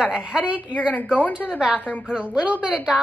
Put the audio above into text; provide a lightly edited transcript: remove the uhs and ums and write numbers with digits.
Got a headache, you're gonna go into the bathroom, put a little bit of